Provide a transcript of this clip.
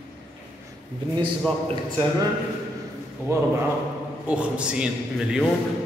بالنسبة للثمن هو 54 مليون.